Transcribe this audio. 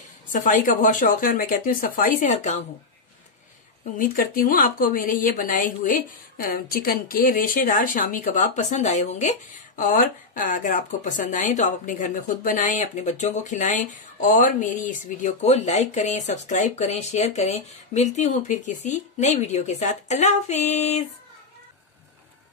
सफाई का बहुत शौक है और मैं कहती हूँ सफाई से हर काम हो। उम्मीद करती हूँ आपको मेरे ये बनाए हुए चिकन के रेशेदार शामी कबाब पसंद आए होंगे। और अगर आपको पसंद आए तो आप अपने घर में खुद बनाएं, अपने बच्चों को खिलाएं और मेरी इस वीडियो को लाइक करें, सब्सक्राइब करें, शेयर करें। मिलती हूँ फिर किसी नई वीडियो के साथ। अल्लाह हाफिज़।